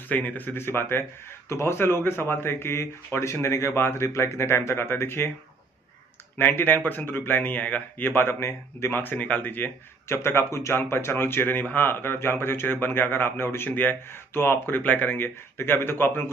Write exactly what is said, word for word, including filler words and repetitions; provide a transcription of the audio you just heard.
ही नहीं थे, सीधी सी बात है। तो बहुत से लोगों के सवाल थे कि ऑडिशन देने के बाद रिप्लाई कितने टाइम तक आता है। देखिए निन्यानवे परसेंट तो रिप्लाई नहीं आएगा, ये बात अपने दिमाग से निकाल दीजिए। जब तक आपको जान पहचान वाले चेहरे नहीं, हाँ अगर आप जान पहचान चेहरे बन गए, अगर आपने ऑडिशन दिया है तो आपको रिप्लाई करेंगे, लेकिन अभी तक आपने।